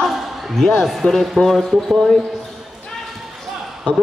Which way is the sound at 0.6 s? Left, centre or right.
Centre.